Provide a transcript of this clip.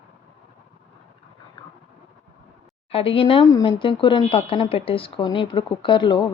కడిగిన మెంతం కూరని పక్కన పెట్టేసుకొని ఇప్పుడు కుక్కర్లో.